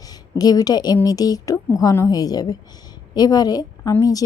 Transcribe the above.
গ্রেভিটা এমনিতেই একটু ঘন হয়ে যাবে। এবারে আমি যে